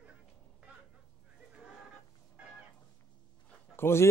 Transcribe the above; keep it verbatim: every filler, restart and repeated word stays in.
¿Cómo se